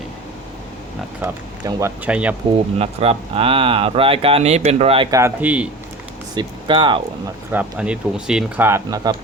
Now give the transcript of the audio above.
นะครับ จังหวัดชัยภูมินะครับ รายการนี้เป็นรายการที่ 19 นะครับ อันนี้ถุงซีลขาดนะครับ